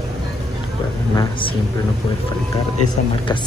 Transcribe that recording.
Guaraná siempre no puede faltar. Esa marca.